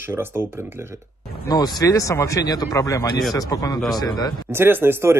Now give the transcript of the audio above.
Еще и Ростову принадлежит. Ну, с Велесом вообще нету проблем, они Нет, себя спокойно отпустили, да? Интересная история.